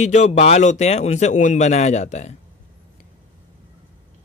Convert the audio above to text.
जो बाल होते हैं उनसे ऊन बनाया जाता है।